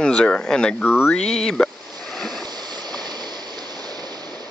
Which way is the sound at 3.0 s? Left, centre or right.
Right.